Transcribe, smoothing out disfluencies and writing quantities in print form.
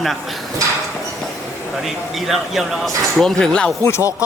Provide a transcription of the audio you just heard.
นะตอนนี้ดีแล้วเยี่ยมแล้วครับ รวมถึงเหล่าคู่ชกก็